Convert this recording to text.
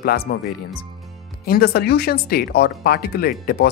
Plasmavarians. In the solution state or particulate deposit.